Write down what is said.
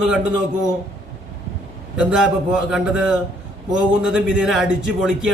കണ്ടു നോക്കൂ. എന്താ ഇപ്പൊ കണ്ടത്? പോകുന്നതും പിന്നെ അടിച്ചു പൊളിക്കുക.